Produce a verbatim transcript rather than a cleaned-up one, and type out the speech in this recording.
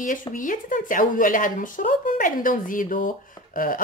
شوية حتى نتعودوا على هذا المشروب، ومن بعد نبداو نزيدوا. آه.